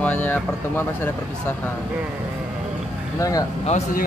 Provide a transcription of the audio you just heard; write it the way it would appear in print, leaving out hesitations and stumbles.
Namanya pertemuan pasti ada perpisahan. Benar nggak? Kamu setuju?